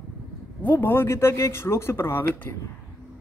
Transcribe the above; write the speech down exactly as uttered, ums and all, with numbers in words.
वो भगवद गीता के एक श्लोक से प्रभावित थे।